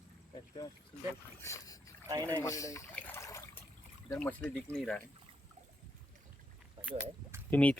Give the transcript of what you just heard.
काही नाही. इधर मछली दिख नहीं रहा है. तुम्ही.